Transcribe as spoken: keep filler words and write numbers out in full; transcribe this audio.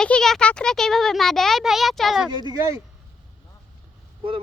দেখি গা কাকড়া কিভাবে মারে। এই ভাইয়া চলো। এদিকে।